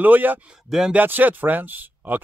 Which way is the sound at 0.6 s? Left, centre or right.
Centre.